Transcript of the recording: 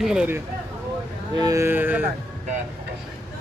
Galerinha.